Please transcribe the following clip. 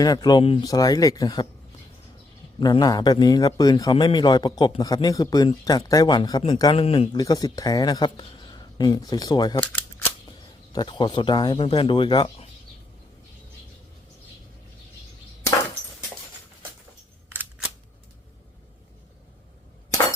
อัดลมสไลด์เหล็กนะครับ หนาๆแบบนี้แล้วปืนเขาไม่มีรอยประกบนะครับ นี่คือปืนจากไต้หวันครับ1911ลิขสิทธิ์แท้นะครับ นี่สวยๆครับ จัดขวดโซดาให้เพื่อนๆดูอีกแล้ว